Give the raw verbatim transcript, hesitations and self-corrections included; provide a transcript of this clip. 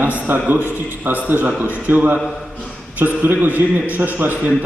Miasta gościć pasterza Kościoła, przez którego ziemię przeszła święta.